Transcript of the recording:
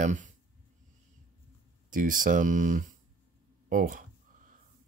Do some, oh,